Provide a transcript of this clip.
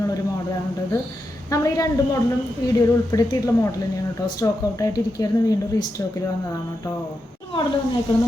ഒരു മോഡലാണ് കേട്ടോ. നമ്മൾ ഈ രണ്ട് മോഡലും വീഡിയോയിൽ ഉൾപ്പെടുത്തിയിട്ടുള്ള മോഡൽ തന്നെയാണ് കേട്ടോ. സ്റ്റോക്ക് ഔട്ടായിട്ട് ഇരിക്കുകയായിരുന്നു, വീണ്ടും റീസ്റ്റോക്കിൽ വന്നതാണ് കേട്ടോ. മോഡൽ വന്നേക്കുന്നത്.